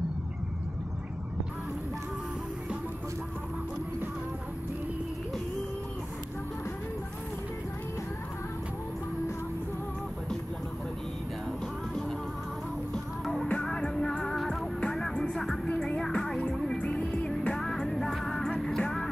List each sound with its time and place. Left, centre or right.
12.9 s music: centre
15.7 s music: centre
16.0 s music: centre
16.7 s music: centre
17.3 s music: centre